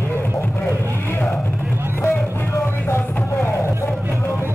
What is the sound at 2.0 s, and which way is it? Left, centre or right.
Music, left.